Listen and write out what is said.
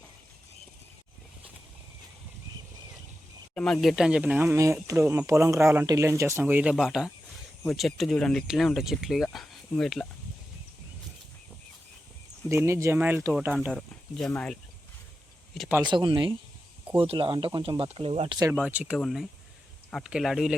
మాకు గిట్ట అని చెప్పినా, మేము ఇప్పుడు మా పొలంకి రావాలంటే ఇల్లు ఏం చేస్తాం, ఇదే బాట. ఇంకో చెట్టు చూడండి, ఇట్లనే ఉంటాయి చెట్లు. ఇక ఇంకో ఇట్లా దీన్ని జమాయిల్ తోట అంటారు. జమాయిల్. ఇటు పలసగా ఉన్నాయి కోతులు అంటే కొంచెం బతకలేవు. అటు సైడ్ బాగా చిక్కగా ఉన్నాయి. అటుకెళ్ళి అడవి.